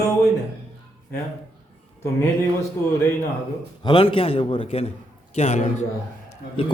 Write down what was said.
હોય ને, હે, તો મેલી વસ્તુ રહી ના હતો. હલણ ક્યાં છે? ઉભો રહે, કે ને ક્યાં હલણ છે? એ.